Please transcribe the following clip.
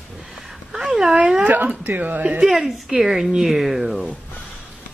Hi, Lila. Don't do it. Daddy's scaring you.